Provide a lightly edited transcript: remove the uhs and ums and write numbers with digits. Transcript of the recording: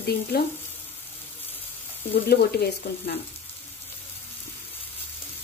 దీంట్లో గుడ్లు కొట్టి వేసుకుంటున్నాను.